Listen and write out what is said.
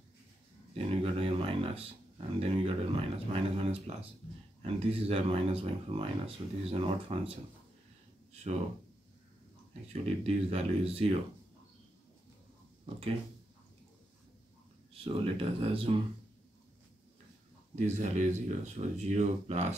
Then we got a minus, and then we got a minus, minus minus plus, and this is a minus 1 for minus, so this is an odd function. So actually this value is 0. Okay, so let us assume this value is 0. So 0 plus.